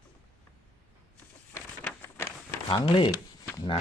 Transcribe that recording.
หางเลขนะ